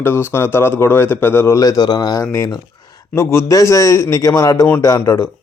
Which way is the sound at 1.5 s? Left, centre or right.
Left.